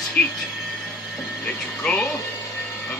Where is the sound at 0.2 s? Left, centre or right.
Centre.